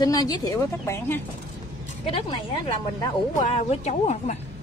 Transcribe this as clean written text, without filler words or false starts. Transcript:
Xin giới thiệu với các bạn ha. Cái đất này á, là mình đã ủ qua với trấu rồi các bạn.